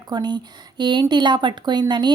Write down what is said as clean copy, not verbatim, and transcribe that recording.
పట్టుకొని ఏంటి ఇలా పట్టుకుందని.